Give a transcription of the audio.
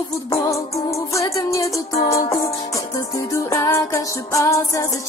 Футболку, в этом нету толку. Это ты дурак, ошибался. Зачем?